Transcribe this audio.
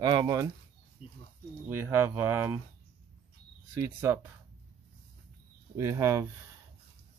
Almond. We have sweet sop. We have.